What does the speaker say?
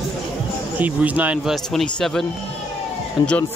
Hebrews 9 verse 27 and John.